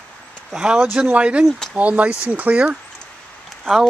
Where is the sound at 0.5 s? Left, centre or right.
Centre.